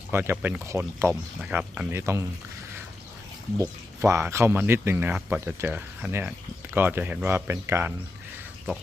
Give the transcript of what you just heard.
ก็จะเป็นโคลนตมนะครับ อันนี้ต้อง บุกฝ่าเข้ามานิดนึงนะครับกว่าจะเจอ อันนี้ก็จะเห็นว่าเป็นการ ตก